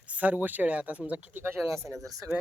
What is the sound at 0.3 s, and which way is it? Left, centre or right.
Speech, right.